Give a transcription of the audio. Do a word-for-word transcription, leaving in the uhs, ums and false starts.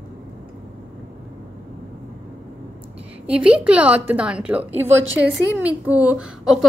ఇవి క్లాత్ దాంట్లో. ఇవి వచ్చేసి మీకు ఒక.